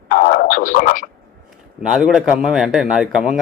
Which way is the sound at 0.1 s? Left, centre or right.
Left.